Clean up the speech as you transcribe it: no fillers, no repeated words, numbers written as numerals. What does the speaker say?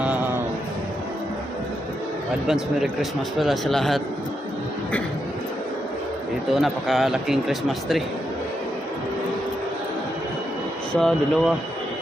Advance Merry Christmas pala sa lahat. Ito, napakalaking Christmas tree. Sa dalawa.